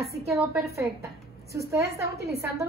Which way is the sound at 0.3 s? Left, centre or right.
Centre.